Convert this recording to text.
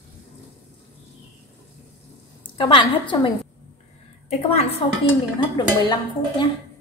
Các bạn hấp cho mình. Đây các bạn, sau khi mình hấp được 15 phút nhé.